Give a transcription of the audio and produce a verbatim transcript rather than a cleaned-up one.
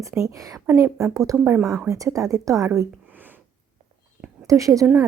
নেই, মানে প্রথমবার মা হয়েছে তাদের তো আরোই। তো সেজন্য।